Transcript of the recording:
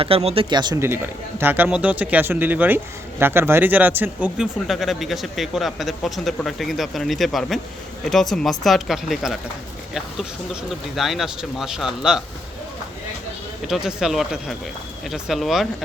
ঢাকার মধ্যে cash on delivery, ঢাকার মধ্যে হচ্ছে cash on delivery. ঢাকার বাইরে যারা আছেন অগ্রিম ফুল টাকাটা বিকাশে পে করে আপনাদের পছন্দের প্রোডাক্টটা কিন্তু আপনারা নিতে পারবেন। এটা হচ্ছে মাস্টার্ড কাঠালি কালারটা থাকবে। এত সুন্দর সুন্দর ডিজাইন আসছে মাশাআল্লাহ। এটা হচ্ছে সালোয়ারটা থাকবে, এটা সালোয়ার।